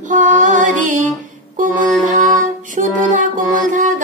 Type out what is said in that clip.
হরে, কোমল ধা, শুদ্ধ ধা, কোমল ধা।